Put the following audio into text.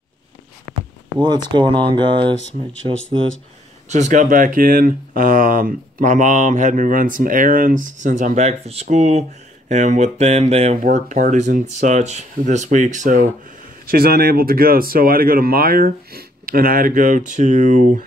What's going on, guys? Let me adjust this. Just got back in. My mom had me run some errands since I'm back for school, and with them, they have work parties and such this week, so she's unable to go. So I had to go to Meijer, and I had to go to